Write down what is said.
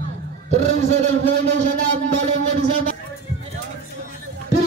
3 second violation ang balon mo.